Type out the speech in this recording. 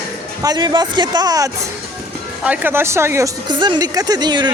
Hadi bir basket daha at. Arkadaşlar görsün. Kızım dikkat edin yürü.